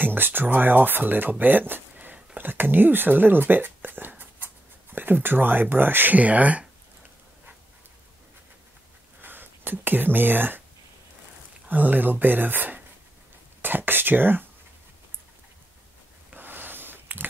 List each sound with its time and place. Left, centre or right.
0.0 s speech: right
9.2 s speech: right
11.6 s speech: right
16.3 s a sound: right